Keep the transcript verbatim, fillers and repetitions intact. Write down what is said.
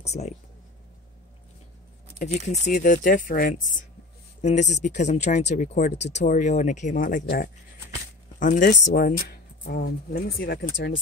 Like. If you can see the difference, and this is because I'm trying to record a tutorial and it came out like that. On this one, um, let me see if I can turn this.